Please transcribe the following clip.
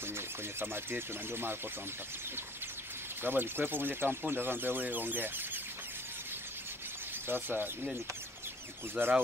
Kwenye kamati yetu, na ndio maana alikuwa tunamtafuta. Sababu alikuwepo mwenye kampuni akamwambia wewe ongea. Sasa ile ni kudharau.